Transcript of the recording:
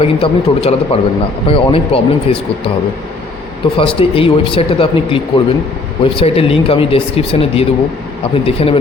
কিন্তু আপনি টোটো চালাতে পারবেন না, আপনাকে অনেক প্রবলেম ফেস করতে হবে। তো ফার্স্টে এই ওয়েবসাইটটাতে আপনি ক্লিক করবেন। ওয়েবসাইটের লিঙ্ক আমি ডেসক্রিপশানে দিয়ে দেবো, আপনি দেখে নেবেন।